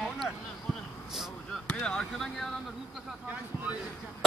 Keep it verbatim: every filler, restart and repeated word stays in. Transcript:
Beyler, arkadan gelen adamlar mutlaka takip.